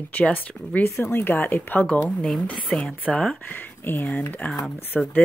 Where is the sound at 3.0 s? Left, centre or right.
Left.